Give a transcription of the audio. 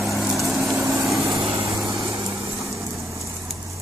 (no speech)